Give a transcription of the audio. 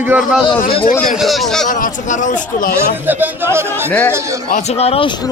Görmen lazım. Bu Arkadaşlar Onlar açık ara uçtular lan. Ne? Açık ara uçtular.